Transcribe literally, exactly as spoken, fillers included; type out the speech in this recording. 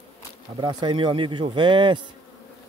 Abraço aí, meu amigo Juvestre.